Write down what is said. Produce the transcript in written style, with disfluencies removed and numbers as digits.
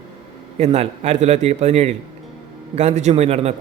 എന്നാൽ 1917 ഗാന്ധിജിയുമായി നടന്ന